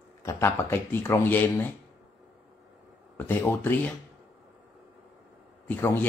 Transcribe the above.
កាតព្វកិច្ចទីក្រុងយេនណា ប្រទេសអូទ្រី ទីក្រុងយេ។